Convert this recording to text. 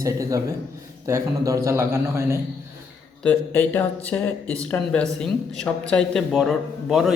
সাইডে যাবে। তো এখনও দরজা লাগানো হয়নি। তো এইটা হচ্ছে ইস্টার্ন বেসিং, সবচাইতে বড় বড়।